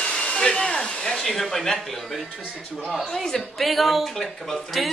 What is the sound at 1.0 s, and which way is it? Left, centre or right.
Speech, centre.